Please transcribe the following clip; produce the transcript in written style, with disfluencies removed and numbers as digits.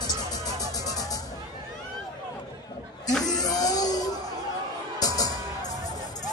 Iyo.